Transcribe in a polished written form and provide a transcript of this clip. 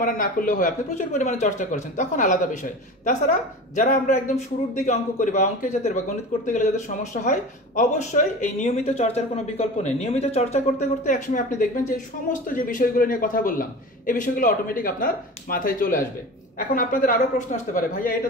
না করলেও হয়, আপনি প্রচুর পরিমাণে চর্চা করেছেন, তখন আলাদা বিষয়। তাছাড়া যারা আমরা একদম শুরুর দিকে অঙ্ক করি বা অঙ্কে যাদের বা গণিত করতে গেলে যাদের সমস্যা হয়, অবশ্যই এই নিয়মিত চর্চার কোনো বিকল্প নেই। নিয়মিত চর্চা করতে করতে একসময় আপনি দেখবেন যে সমস্ত যে বিষয়গুলো নিয়ে কথা বললাম, এই বিষয়গুলো অটোমেটিক আপনার মাথায় চলে আসবে। এখন আপনাদের আরও প্রশ্ন আসতে পারে, ভাইয়া এটা